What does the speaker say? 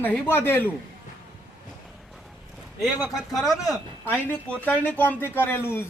નહીં બાંધેલું. એ વખત ખરો ને અહીંની કોતરણી કોમથી કરેલું.